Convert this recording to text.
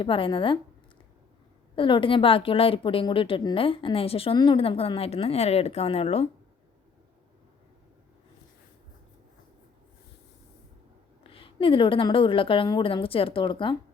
പറയുന്നത്. ഇതിലോട്ട് ഞാൻ ബാക്കിയുള്ള അരിപ്പൊടിയും കൂടി ഇട്ടിട്ടുണ്ട്. എന്നതിന് ശേഷം ഒന്നുകൂടി നമുക്ക് നന്നായിട്ടൊന്ന് ഞെരടിയെടുക്കാവുന്നേ ഉള്ളൂ. ഇനി ഇതിലൂടെ നമ്മുടെ ഉരുളക്കിഴങ്ങും കൂടി നമുക്ക് ചേർത്ത് കൊടുക്കാം.